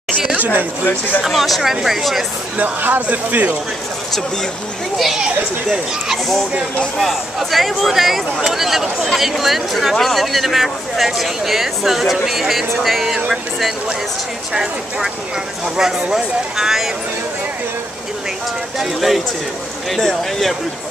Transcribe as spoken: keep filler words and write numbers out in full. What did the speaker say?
What's your name, please? I'm Marsha Ambrosius. Now, how does it feel to be who you are today, of all days? Today of all days, I'm born in Liverpool, England, and I've been living in America for thirteen years. So to be here today and represent what is two terms of Barack Obama's All right, all right. I'm elated. Elated. Now,